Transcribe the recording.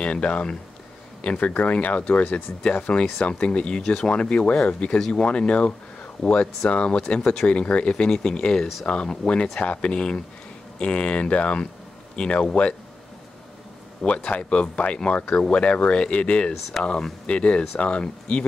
And for growing outdoors, it's definitely something that you just want to be aware of, because you want to know what's infiltrating her, if anything is, when it's happening, and you know what type of bite mark or whatever it is.